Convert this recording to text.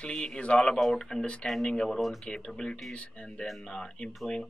Is all about understanding our own capabilities and then improving.